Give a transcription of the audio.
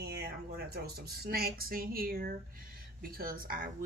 And I'm going to throw some snacks in here because I